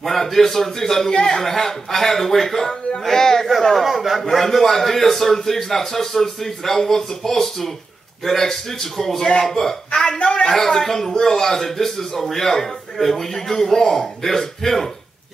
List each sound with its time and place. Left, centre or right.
0.0 s a man's voice: centre
3.8 s a man's voice: centre
9.8 s a woman's voice: left
10.5 s a man's voice: centre